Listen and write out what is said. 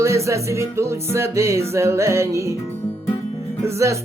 Коли зацвітуть сади зелені.